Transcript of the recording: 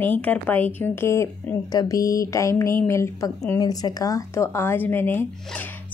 नहीं कर पाई क्योंकि कभी टाइम नहीं मिल सका। तो आज मैंने।